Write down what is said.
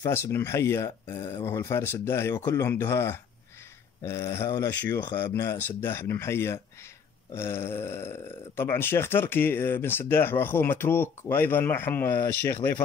فاس بن محيا وهو الفارس الداهي، وكلهم دهاه. هؤلاء الشيوخ أبناء سداح بن محيا. طبعا الشيخ تركي بن سداح وأخوه متروك، وأيضا معهم الشيخ ضيف.